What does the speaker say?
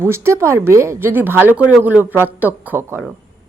বুঝতে পারবে যদি ভালো করে ওগুলো প্রত্যক্ষ করো।